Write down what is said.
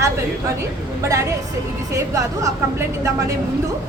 అని. మా డాడీ ఇది సేఫ్ కాదు, ఆ కంప్లైంట్ ఇద్దామనే ముందు.